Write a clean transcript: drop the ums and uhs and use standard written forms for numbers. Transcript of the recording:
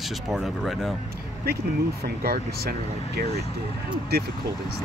It's just part of it right now. Making the move from guard to center like Garrett did, how difficult is